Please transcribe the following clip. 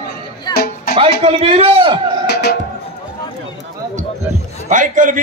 भाई कुलवीर, भाई कुलवीर।